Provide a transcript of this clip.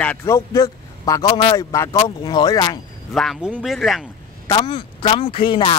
Là tốt nhất. Bà con ơi, bà con cũng hỏi rằng và muốn biết rằng tắm khi nào.